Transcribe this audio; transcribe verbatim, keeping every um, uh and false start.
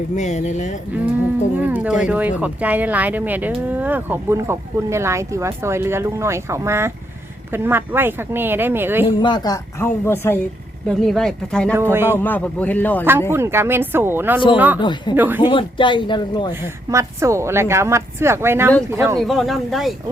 แม่นี่แหละฮ่องกง อืมโดยโดยขอบใจหลายๆเด้อแม่เด้อขอบบุญขอบคุณหลายๆที่ว่าซอยเรือลุงหน่อยเขามาเพิ่นมัดไว้คักแน่ได้แม่เอ้ย หนึ่งมากอะเฮาบ่ใส่แบบนี้ไว้ไปไทยนัก โดย เบามาบ่บ่เห็นล้อเลย ทั้งพุ่นกับเมนโสเนาะลุงเนาะ โดย โดย ผมมั่นใจนะลุงน้อย มัดโสแล้วก็มัดเสือกไว้นํ เรื่อง พี่น้อง คนนี่เว้านำได้